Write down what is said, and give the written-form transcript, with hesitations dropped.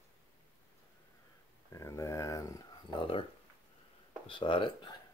And then another beside it.